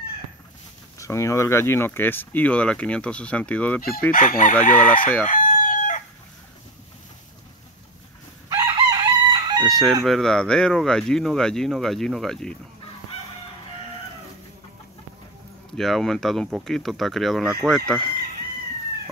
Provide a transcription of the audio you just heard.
Son hijos del gallino, que es hijo de la 562 de Pipito con el gallo de la CEA. Es el verdadero gallino, gallino, gallino, gallino. Ya ha aumentado un poquito, está criado en la cuesta.